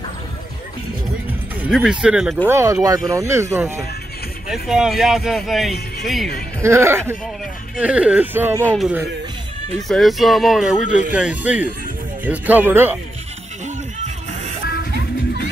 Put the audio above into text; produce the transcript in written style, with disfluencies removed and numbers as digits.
You be sitting in the garage wiping on this, don't you? It's something y'all just ain't seen it. Yeah, it's something over there. He said it's something on there, we just can't see it. It's covered up.